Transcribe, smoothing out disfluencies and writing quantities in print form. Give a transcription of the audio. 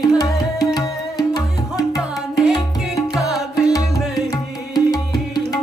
है, कोई हटाने के काबिल नहीं।